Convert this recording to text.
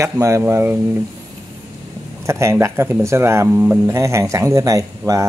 Cách mà khách hàng đặt thì mình sẽ làm, mình hay hàng sẵn như thế này và.